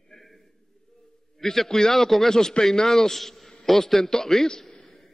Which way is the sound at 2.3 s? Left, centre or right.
Centre.